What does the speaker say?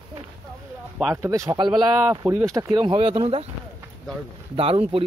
পার্কটাতে সকালবেলা পরিবেশটা কিরম হবে অতনুদা? দারুণ। দারুণ।